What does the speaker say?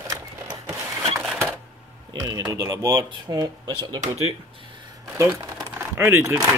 Il n'y a rien d'autre dans la boîte. On met ça de côté. Donc, un des trucs que